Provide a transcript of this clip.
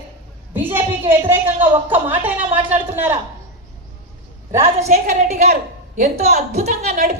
బీజేపీకి వ్యతిరేకంగా ఒక్క మాటైనా మాట్లాడుతున్నారా? రాజశేఖర్ రెడ్డి గారు ఎంతో అద్భుతంగా నడిపి.